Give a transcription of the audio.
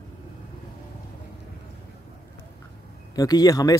क्योंकि ये हमेशा।